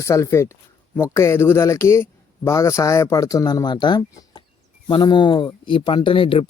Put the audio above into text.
Sulphate మొక్క ఎదుగుదలకి బాగా సహాయపడుతుంది అనమాట. మనము ఈ పంటని డ్రిప్.